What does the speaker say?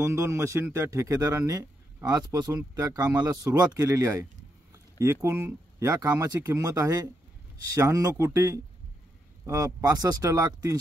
दोन दोन मशीन त्या ठेकेदारांनी आजपासून त्या कामाला सुरुवात केलेली आहे. एकूण या कामाची किंमत आहे 96 कोटी 65 लाख.